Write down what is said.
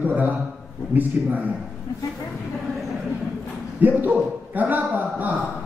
Itu adalah miskin raya. Ya betul. Karena apa? Maaf.